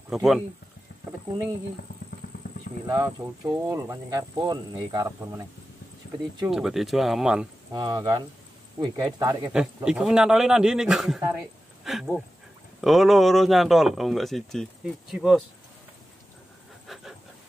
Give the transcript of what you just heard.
Babon. Cepet kuning iki. Bismillah, ucul mancing karbon. Nih karbon meneh. Cepet ijo. Cepet ijo aman. Nah, kan. Wih, kayak ditarik kayak bos. Iku nyantolin nang ndi niku? Ditarik. Mbuh. Oh, loro nyantol. Oh, enggak siji. Siji, Bos.